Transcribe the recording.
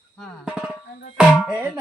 हाँ।